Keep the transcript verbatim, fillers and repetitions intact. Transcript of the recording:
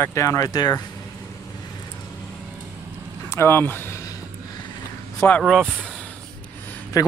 Back down right there. Um, flat roof. If you're